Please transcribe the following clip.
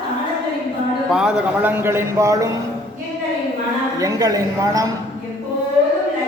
பாத கமலங்களின்பாலும் எங்களின் மனம் எங்களின் மனம் எப்போதும்.